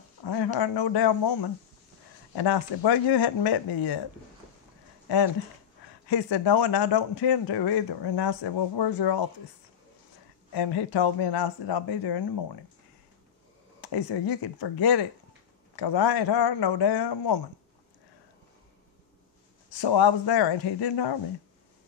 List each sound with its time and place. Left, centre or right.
0.2 s speech: left
2.3 s speech: left
6.0 s speech: left
10.5 s speech: left
13.7 s speech: left
19.7 s speech: left